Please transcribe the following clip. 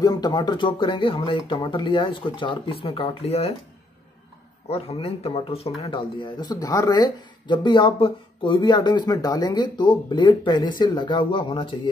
अभी हम टमाटर चॉप करेंगे। हमने एक टमाटर लिया है, इसको 4 पीस में काट लिया है और हमने इन टमाटर को हमने डाल दिया है। दोस्तों ध्यान रहे, जब भी आप कोई भी आइटम इसमें डालेंगे तो ब्लेड पहले से लगा हुआ होना चाहिए।